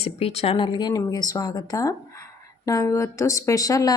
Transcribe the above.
Recipe ಚಾನಲ್ಗೆ ನಿಮಗೆ ಸ್ವಾಗತ. ನಾವಿವತ್ತು ಸ್ಪೆಷಲ್.